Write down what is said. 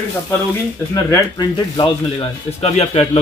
सब पर होगी। इसमें red printed blouse मिलेगा, इसका भी आप कैटलॉग।